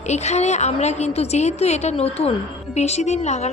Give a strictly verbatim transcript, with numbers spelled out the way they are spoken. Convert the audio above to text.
এখানে আমরা কিন্তু যেহেতু এটা নতুন, বেশি দিন লাগানো।